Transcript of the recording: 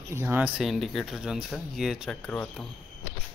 यहाँ से इंडिकेटर जो है ये चेक करवाता हूँ।